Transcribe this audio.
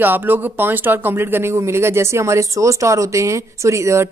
आप लोग 5 star complete करने को मिलेगा। जैसे हमारे 100 स्टार होते हैं, सॉरी।